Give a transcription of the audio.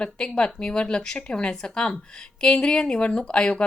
प्रत्येक बातमीवर लक्ष ठेवण्याचं काम केंद्रीय निवडणूक आयोगा.